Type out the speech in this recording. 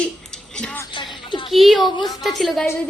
কি অবস্থা ছিল গাইজ।